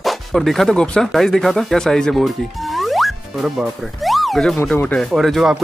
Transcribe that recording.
और दिखा तो गोपसा साइज दिखा था, क्या साइज है बोर की, अरे बाप रे गजब मोटे मोटे है। और जो आपको